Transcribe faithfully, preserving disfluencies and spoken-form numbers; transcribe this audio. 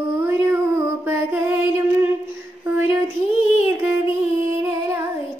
ഓരോ പകലും ഒരു ദീർഘവേനലായി.